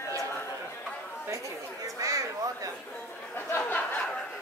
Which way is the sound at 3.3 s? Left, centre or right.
Left.